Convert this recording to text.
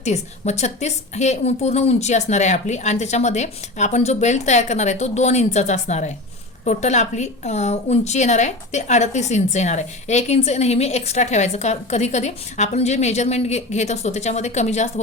36. मग 36 हे पूर्ण उंची असणार आहे आपली आणि त्याच्यामध्ये आपण जो बेल्ट तयार करणार आहे तो 2 इंचाचा असणार आहे. टोटल आपली उंची येणार आहे ते 38 इंच येणार आहे. 1 इंच नेहमी एक्स्ट्रा ठेवायचं, का कधी कधी आपण जे मेजरमेंट घेत असतो त्याच्यामध्ये कमी जास्त.